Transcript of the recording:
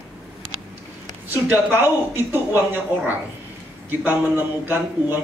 Sudah tahu itu uangnya orang, kita menemukan uang.